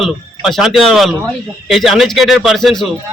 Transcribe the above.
ఆ శాంతినగర్ వాళ్ళు uneducated persons.